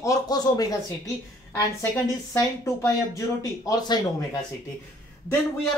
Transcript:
or cos omega ct, and second is sin 2 pi f0 t or sin omega ct. Then we are